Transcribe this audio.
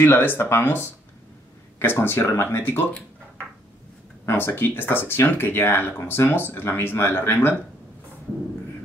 Si la destapamos, que es con cierre magnético, vemos aquí esta sección que ya la conocemos, es la misma de la Rembrandt.